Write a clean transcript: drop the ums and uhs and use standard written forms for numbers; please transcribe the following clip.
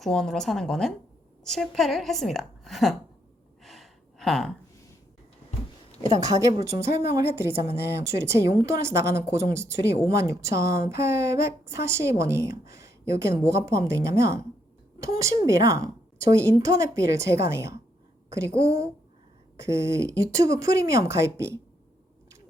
9원으로 사는 거는 실패를 했습니다. 하. 일단 가계부를 좀 설명을 해드리자면은 제 용돈에서 나가는 고정지출이 56,840원이에요. 여기는 뭐가 포함되어 있냐면 통신비랑 저희 인터넷비를 제가 내요. 그리고 그 유튜브 프리미엄 가입비.